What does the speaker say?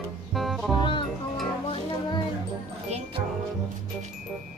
Kawawa naman. Ganito.